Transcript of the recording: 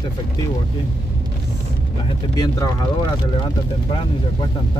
Efectivo aquí. La gente es bien trabajadora, se levanta temprano y se acuestan tarde.